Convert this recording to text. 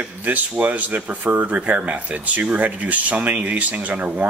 This was the preferred repair method. Subaru had to do so many of these things under warranty.